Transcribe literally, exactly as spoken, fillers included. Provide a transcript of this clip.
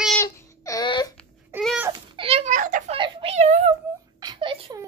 Uh, no, I the first video.